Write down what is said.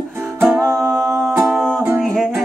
Oh yeah.